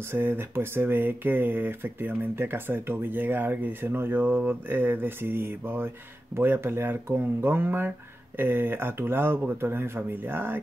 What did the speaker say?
Entonces después se ve que efectivamente a casa de Toby llega y dice, no, yo decidí, voy a pelear con Gunmar a tu lado porque tú eres mi familia. Ay,